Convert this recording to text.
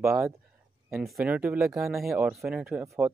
बाद इन्फिनेटिव लगाना है और फिनिटिव।